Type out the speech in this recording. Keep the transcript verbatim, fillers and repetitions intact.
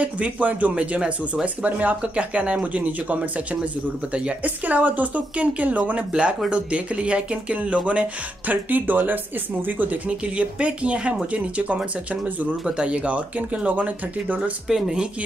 एक weak point जो मुझे महसूस हुआ, इसके बारे में आपका क्या कहना है मुझे नीचे कमेंट सेक्शन में जरूर बताइए। इसके अलावा दोस्तों किन किन लोगों ने ब्लैक विडो देख ली है, किन किन लोगों ने थर्टी डॉलर्स इस मूवी को देखने के लिए पे किए हैं, मुझे नीचे कमेंट सेक्शन में जरूर बताइएगा। और किन किन लोगों ने थर्टी डॉलर्स पे नहीं किए।